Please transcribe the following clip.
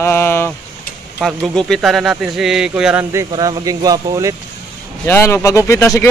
Paggugupitan na natin si Kuya Randy para maging gwapo ulit. Yan, magpagupit na si Kuya.